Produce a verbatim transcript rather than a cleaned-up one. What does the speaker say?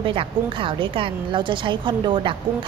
ไปดักกุ้งขาวด้วยกัน เราจะใช้คอนโดดักกุ้ง